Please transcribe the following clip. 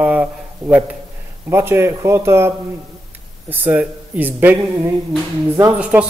веб. Обаче хората са избегнали, не знам защо.